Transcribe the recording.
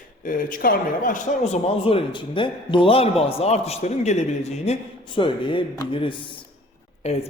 Çıkarmaya başlar. O zaman Zoren için de dolar bazlı artışların gelebileceğini söyleyebiliriz. Evet.